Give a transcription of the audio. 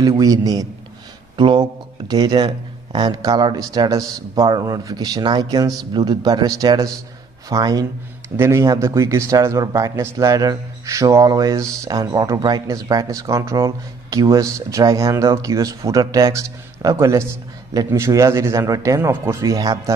We need clock, data and colored status bar, notification icons, Bluetooth battery status, fine. Then we have the quick status bar, brightness slider, show always and auto brightness, brightness control, QS drag handle, QS footer text. Okay, let me show you. As it is Android 10, of course we have the